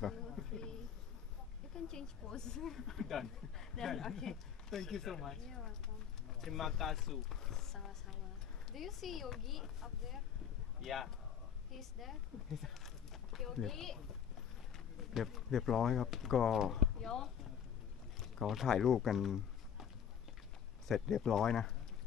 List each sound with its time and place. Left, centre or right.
0.0 s a sound: centre
1.9 s speech: centre
15.1 s speech: centre
18.7 s speech: centre
20.9 s speech: centre